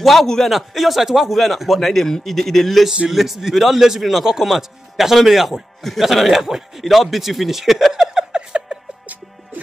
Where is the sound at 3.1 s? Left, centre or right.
Centre.